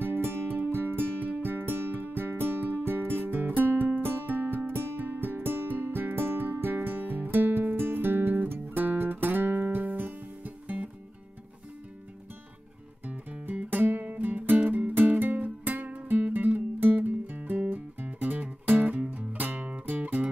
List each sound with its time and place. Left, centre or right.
0.0 s music: right
13.0 s music: right